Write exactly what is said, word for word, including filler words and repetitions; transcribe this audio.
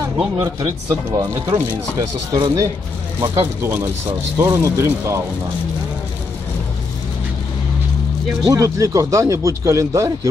Номер тридцать два. Метро Минская со стороны Макдональдса в сторону Дримтауна. Девушка. Будут ли когда-нибудь календарики?